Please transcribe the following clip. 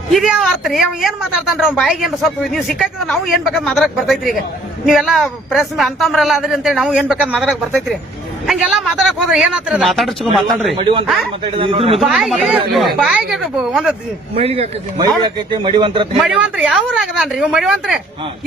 ಇದ್ಯಾವ ಅರ್ಥ ರೀ? ಅವ ಏನ್ ಮಾತಾಡ್ತಾನ್ರಿ? ಅವ್ನ ಬಾಯಿಗೆ ಏನ್ ಸ್ವಲ್ಪ ನೀವು ಸಿಕ್ಕೈತಿ, ನಾವು ಏನ್ ಬೇಕಾದ್ ಮಾತಾಡಕ್ ಬರ್ತೈತ್ರಿ. ಈಗ ನೀವೆಲ್ಲ ಪ್ರೆಸ್ ಅಂತಂಬ್ರಲ್ಲ ಅದ್ರಿ ಅಂತೇಳಿ ನಾವು ಏನ್ ಬೇಕಾದ್ ಮಾತಾಡಕ್ ಬರ್ತೈತ್ರಿ. ಹಂಗೆಲ್ಲ ಮಾತಾಡಕ್ ಹೋದ್ರೆ ಏನಾತ್ರ? ಮಾತಾಡ್ರಿ, ಚುಕ ಮಾತಾಡ್ರಿ. ಬಾಯಿಗೆ ಒಂದು ಮಡಿವಂತ್ರ ಯಾವ ಊರಾಗದಾನ್ರಿ ಇವ್ ಮಡಿವಂತ್ರಿ?